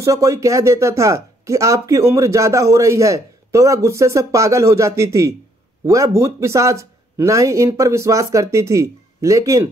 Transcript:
उसे कोई कह देता था कि आपकी उम्र ज्यादा हो रही है तो वह गुस्से से पागल हो जाती थी। वह भूत पिशाच ना ही इन पर विश्वास करती थी, लेकिन।